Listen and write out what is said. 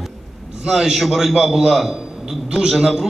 Знаю, що боротьба була дуже напружена.